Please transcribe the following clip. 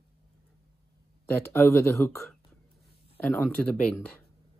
that over the hook and onto the bend.